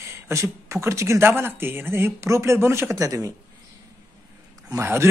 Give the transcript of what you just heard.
अशी फुकटची किल दाबा लागते, नाही हे प्रो प्लेअर बनू शकत नाही तुम्ही. मग अजून.